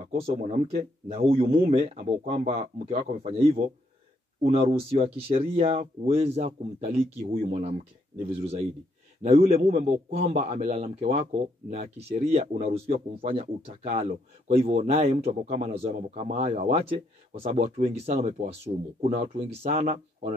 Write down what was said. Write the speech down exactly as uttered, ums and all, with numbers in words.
Makosa mwanamke na huyu mume ambao kwamba mke wako amefanya hivyo, unaruhusiwa kisheria kuweza kumtaliki huyu mwanamke, ni vizuri zaidi. Na yule mume ambao kwamba amelala mke wako, na kisheria unaruhusiwa kumfanya utakalo. Kwa hivyo naye mtu ambao kama anazoea mambo kama hayo awache, kwa sababu watu wengi sana wamepewa sumu. Kuna watu wengi sana.